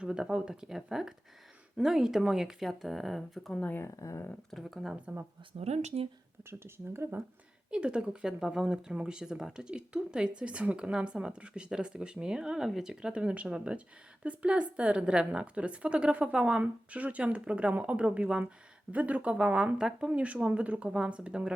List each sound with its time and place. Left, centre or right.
0.0 s speech: right; by 3.5 s centre
4.5 s speech: centre
6.5 s speech: right
7.7 s speech: right